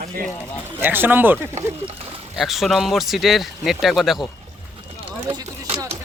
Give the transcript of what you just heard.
100 নম্বর, 100 নম্বর সিটের নেটটা একবার দেখো।